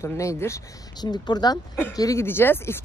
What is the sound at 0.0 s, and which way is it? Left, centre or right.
Speech, centre.